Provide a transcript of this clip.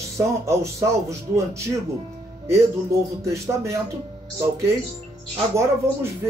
Aos salvos do Antigo e do Novo Testamento, tá ok? Agora vamos ver.